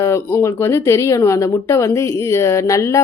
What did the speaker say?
உங்களுக்கு வந்து தெரியணும், அந்த முட்டை வந்து நல்லா.